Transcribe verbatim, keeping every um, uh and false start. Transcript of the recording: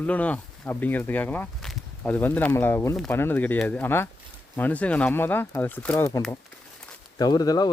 கொல்லணும் அப்படிங்கிறதுக்காகலாம் அது வந்து நம்மளை ஒன்றும் பண்ணுனது கிடையாது. ஆனால் மனுஷங்க நம்ம தான் அதை சித்திரவதை பண்ணுறோம் தவறுதலாக.